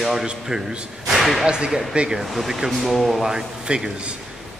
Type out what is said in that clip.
They are just poos. I think as they get bigger, they'll become more like figures.